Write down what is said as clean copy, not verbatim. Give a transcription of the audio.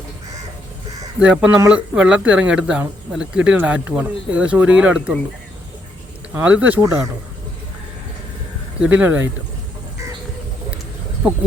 ഇത് അപ്പം നമ്മൾ വെള്ളത്തിൽ ഇറങ്ങി എടുത്താണ്. നല്ല കിടിലൻ ആറ്റുവാള, ഏകദേശം 1 കിലോ അടുത്തുള്ളൂ. ആദ്യത്തെ ഷൂട്ടാണ് കേട്ടോ. കിടിലൊരു ഐറ്റം. അപ്പോൾ.